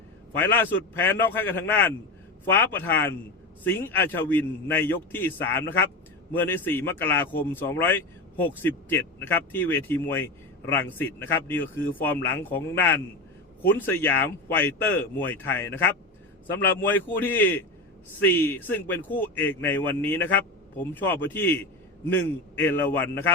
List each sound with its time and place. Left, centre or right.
0.3 s a man's voice: centre